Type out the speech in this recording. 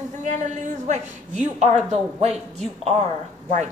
I'm gonna lose weight. You are the weight you are right.